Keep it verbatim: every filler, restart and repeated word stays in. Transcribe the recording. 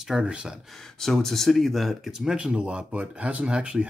Starter set. So it's a city that gets mentioned a lot, but hasn't actually